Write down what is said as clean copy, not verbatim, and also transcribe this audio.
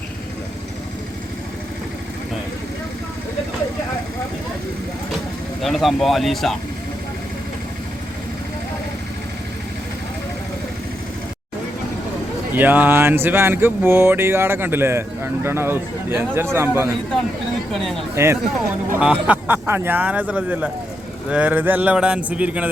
ഇതാണ് സംഭവം aleesa. Yancy ഫാൻക്ക് body ഗാർഡൊക്കെ ഉണ്ടല്ലേ, രണ്ടെണ്ണം. എന്തൊരു സംഭവം. ഞാനേ ശ്രദ്ധിച്ചില്ല, വെറുതെ അല്ല ഇവിടെ അൻസിബി ഇരിക്കണത്.